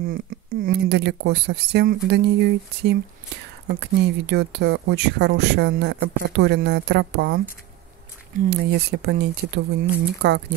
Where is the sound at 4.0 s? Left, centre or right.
Right.